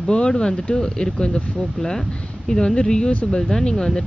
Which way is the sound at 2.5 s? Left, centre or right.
Left.